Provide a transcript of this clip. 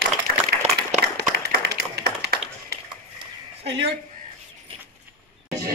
Salute.